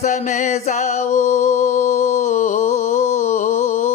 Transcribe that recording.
మేసావు.